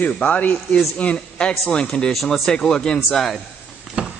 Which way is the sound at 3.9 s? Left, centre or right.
Centre.